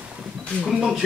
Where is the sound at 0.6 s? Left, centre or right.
Centre.